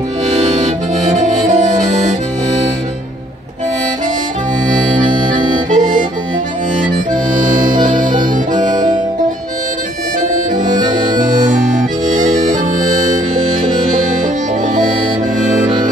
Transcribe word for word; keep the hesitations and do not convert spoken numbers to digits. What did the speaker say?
(no speech)